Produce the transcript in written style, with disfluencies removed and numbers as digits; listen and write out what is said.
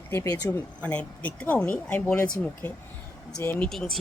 দেখতে পেয়েছো, মানে দেখতে পাওনি, আমি বলেছি মুখে যে মিটিং।